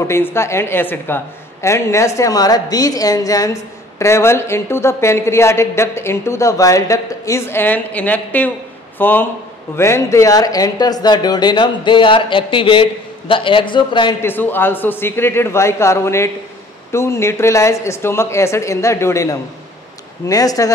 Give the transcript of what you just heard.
Proteins का and acid का। And next है हमारा these enzymes travel into the pancreatic duct into the bile duct is an inactive form. When they are enters the duodenum they are activate. The exocrine tissue also secreted bicarbonate to neutralize stomach acid in the duodenum. Next अगर